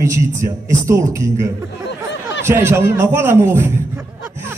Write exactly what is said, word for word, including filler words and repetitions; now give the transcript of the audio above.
Amicizia, è stalking. Cioè, c'ha un- ma quale amore?